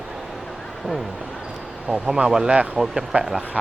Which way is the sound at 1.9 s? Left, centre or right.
Right.